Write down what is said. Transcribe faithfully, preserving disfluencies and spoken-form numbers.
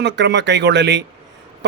ಕ್ರಮ ಕೈಗೊಳ್ಳಲಿ.